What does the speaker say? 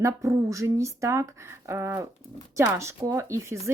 Напруженість, так, тяжко і фізично.